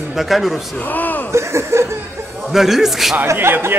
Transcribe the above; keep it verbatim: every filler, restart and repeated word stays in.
На камеру все. Норильск? А, не, это я.